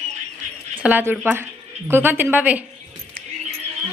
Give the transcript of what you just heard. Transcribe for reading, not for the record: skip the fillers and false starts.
ಚಲೋ ಆತ್ ಬಿಡಪ್ಪ. ಕುತ್ಕೊಂತೀನಿ ಬಾಬಿ.